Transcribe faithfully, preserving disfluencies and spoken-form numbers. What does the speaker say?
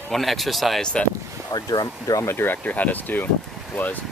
One exercise that our dram- drama director had us do was.